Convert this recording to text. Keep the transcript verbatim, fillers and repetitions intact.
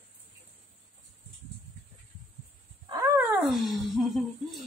Ah.